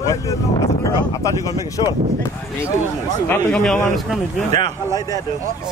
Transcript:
That's a girl. I thought you were going to make it shorter. I think I'm on line of scrimmage, man. Down. I like that though.